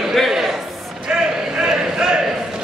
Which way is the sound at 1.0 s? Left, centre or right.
Centre.